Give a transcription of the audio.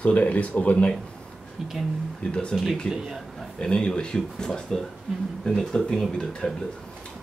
So that at least overnight he doesn't leak it. Yeah, right. And then it will heal faster. Then the third thing will be the tablet.